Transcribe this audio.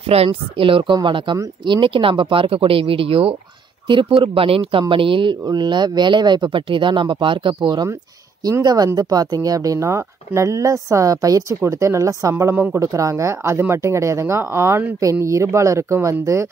Friends, எல்லோருக்கும் வணக்கம். இன்றைக்கி நம்ம பார்க்கக்கூடிய வீடியோ திருப்பூர் பனியன் கம்பெனியில் உள்ள வேலைவாய்ப்பு பற்றி தான் நம்ம பார்க்க போகிறோம். இங்கே வந்து பார்த்தீங்க அப்படின்னா நல்ல பயிற்சி கொடுத்து நல்ல சம்பளமும் கொடுக்குறாங்க. அது மட்டும் கிடையாதுங்க, ஆண் பெண் இருபாலருக்கும் வந்து.